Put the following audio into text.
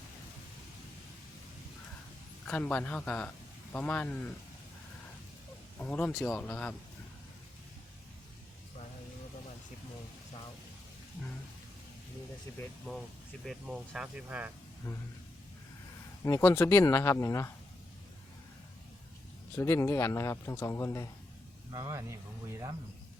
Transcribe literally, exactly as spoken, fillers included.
ขั้นบ้านเฮาก็ประมาณ โอ้ร่มสิออกแล้วครับ มาอายุประมาณสิบโมงเช้า อืม นี่ก็สิบเอ็ดโมงสิบเอ็ดโมงสามสิบห้า อืม นี่คนสุรินทร์นะครับนี่เนาะ สุรินทร์คือกันนะครับ ทั้งสองคนเลย มาว่านี่ผมบุรีรัมย์